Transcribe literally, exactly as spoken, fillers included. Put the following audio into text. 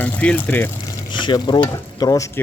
Фільтрі ще бруд трошки.